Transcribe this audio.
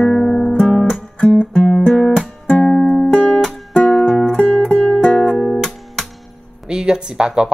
呢1至8個。